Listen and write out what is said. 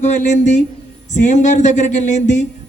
వెళ్ళింది, సీఎం గారి దగ్గరికి వెళ్ళింది.